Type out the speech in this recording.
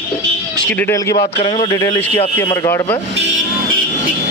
इसकी डिटेल की बात करेंगे तो डिटेल इसकी आती है मरगाड़ पर।